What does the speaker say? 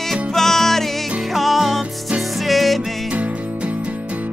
Anybody comes to see me.